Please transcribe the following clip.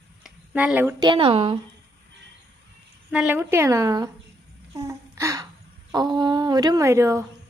നല്ല കുട്ടിയാണോ? നല്ല കുട്ടിയാണോ? ഓ, ഒരു മരോ.